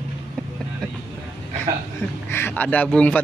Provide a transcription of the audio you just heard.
Ada Bung.